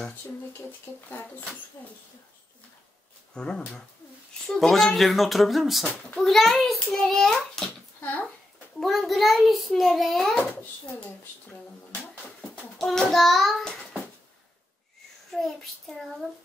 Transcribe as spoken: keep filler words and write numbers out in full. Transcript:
İçindeki etiketler de süslü yazıyor üstünde. Öyle mi diyor? Babacığım Şu gülen, yerine oturabilir misin? Bu gülen yüz nereye? Ha? Bunun gülen yüzü nereye? Şöyle yapıştıralım bunu. Onu da şuraya yapıştıralım.